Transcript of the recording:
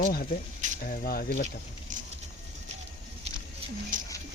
হাতে। হ্যাঁ, বাস, এবার তাকাও।